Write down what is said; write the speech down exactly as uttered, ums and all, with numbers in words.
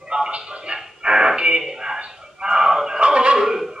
Otetaanpas tästä kiinni vähän.